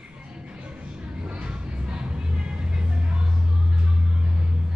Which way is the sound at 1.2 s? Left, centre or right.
Right.